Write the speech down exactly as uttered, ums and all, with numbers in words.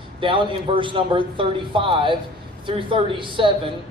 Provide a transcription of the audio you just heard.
Down in verse number thirty-five through thirty-seven.